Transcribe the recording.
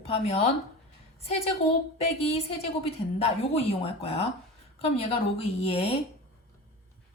곱하면 세제곱 빼기 세제곱이 된다. 요거 이용할 거야. 그럼 얘가 로그 2에.